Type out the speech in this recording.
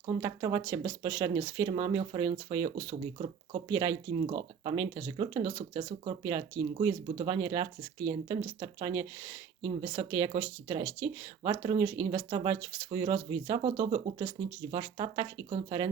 Kontaktować się bezpośrednio z firmami, oferując swoje usługi copywritingowe. Pamiętaj, że kluczem do sukcesu copywritingu jest budowanie relacji z klientem, dostarczanie im wysokiej jakości treści. Warto również inwestować w swój rozwój zawodowy, uczestniczyć w warsztatach i konferencjach.